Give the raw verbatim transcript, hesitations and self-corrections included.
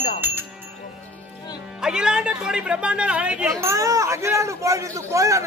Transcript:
அகிலாண்ட கோடி பிரம்மாண்ட நாயகி. அகிலாண்ட கோடி கோயிலாண்ட.